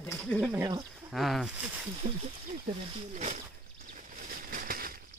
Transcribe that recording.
ఆ.